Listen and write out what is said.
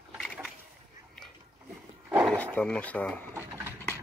Hoy estamos a